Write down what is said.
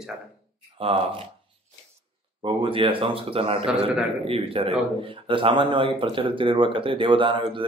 ವಿಚಾರ. ಭವಭೂತಿಯ ಸಂಸ್ಕೃತ ನಾಟಕದಲ್ಲಿ ಈ ವಿಚಾರ ಇದೆ. ಅದು ಸಾಮಾನ್ಯವಾಗಿ ಪ್ರಚಲಿತದಲ್ಲಿರುವ ಕಥೆ ದೇವದಾನವ ಯುದ್ಧದಲ್ಲಿ.